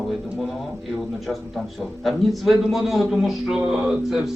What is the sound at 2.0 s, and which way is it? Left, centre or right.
A man's voice, centre.